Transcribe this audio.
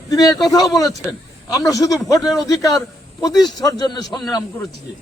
তিনি একথাও বলেছেন, আমরা শুধু ভোটের অধিকার প্রতিষ্ঠার জন্য সংগ্রাম করেছি।